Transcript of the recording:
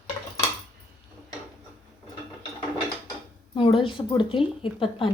Noodles बुडतील इतपत पाणी.